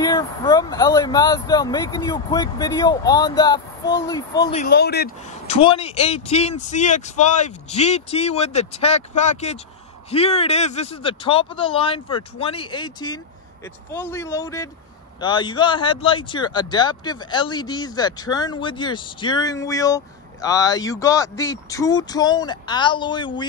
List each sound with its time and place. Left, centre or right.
0.0 s speech: centre
4.6 s speech: left